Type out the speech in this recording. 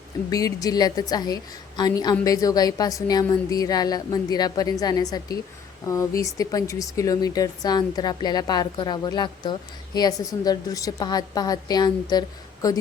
बीड जिल्ह्यातच आहे आणि अंबेजोगाईपासून या मंदिरापर्यंत जाण्यासाठी 20 ते 25 किलोमीटरचं अंतर आपल्याला पार करावं लागतं. हे असं सुंदर दृश्य पाहत पाहत ते अंतर कधी.